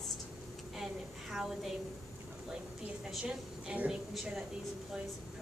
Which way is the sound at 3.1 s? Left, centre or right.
Centre.